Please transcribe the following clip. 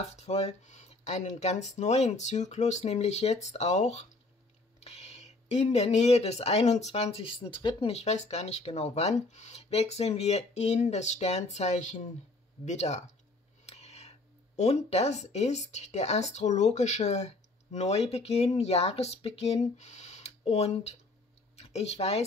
Kraftvoll einen ganz neuen Zyklus, nämlich jetzt auch in der Nähe des 21.03., ich weiß gar nicht genau wann, wechseln wir in das Sternzeichen Widder. Und das ist der astrologische Neubeginn, Jahresbeginn. Und ich weiß,